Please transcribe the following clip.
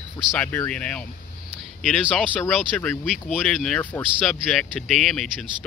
for Siberian elm. It is also relatively weak wooded and therefore subject to damage and storms.